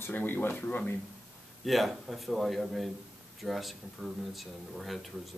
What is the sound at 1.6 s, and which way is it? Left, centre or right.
Speech, centre.